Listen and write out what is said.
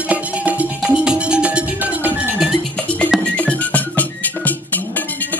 (no speech)